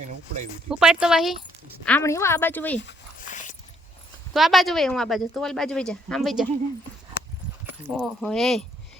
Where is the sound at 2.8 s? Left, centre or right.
Centre.